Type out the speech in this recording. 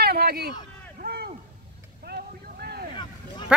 Huggy.